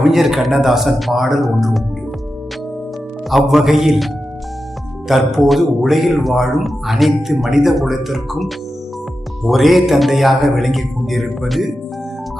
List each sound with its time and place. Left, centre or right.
0.0 s speech: centre
3.2 s speech: centre